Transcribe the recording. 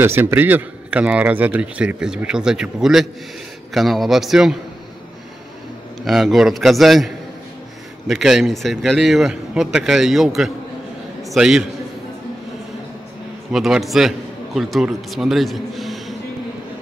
Всем привет! Канал раз, два, три, четыре, пять. Вышел зайчик погулять. Канал обо всем. Город Казань. ДК имени Саидгалиева. Вот такая елка стоит во Дворце культуры. Посмотрите.